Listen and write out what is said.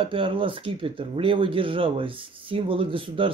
Орла скипетр, в левой держава, символы государства.